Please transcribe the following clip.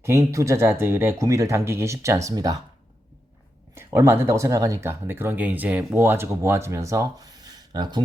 개인 투자자들의 구미를 당기기 쉽지 않습니다. 얼마 안 된다고 생각하니까. 근데 그런 게 이제 모아지고 모아지면서.